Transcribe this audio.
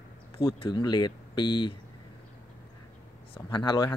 พูดถึงเลทปี